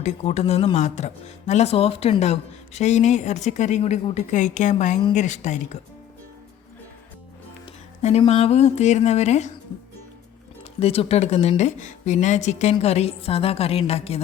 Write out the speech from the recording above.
കൂട്ടുന്നതെന്ന് മാത്രം. നല്ല സോഫ്റ്റ് ഉണ്ടാവും. പക്ഷേ ഇതിന് ഇറച്ചിക്കറിയും കൂടി കൂട്ടി കഴിക്കാൻ ഭയങ്കര ഇഷ്ടമായിരിക്കും. ഞാൻ മാവ് തീരുന്നവരെ ഇത് ചുട്ടെടുക്കുന്നുണ്ട്. പിന്നെ ചിക്കൻ കറി, സാധാ കറി ഉണ്ടാക്കിയത്.